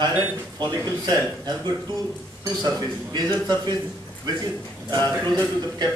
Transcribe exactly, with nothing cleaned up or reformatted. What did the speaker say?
Thyroid follicle cell has got two, two surfaces, basal surface which is uh, closer to the